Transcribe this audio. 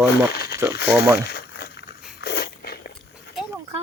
Map chah khawm a nih.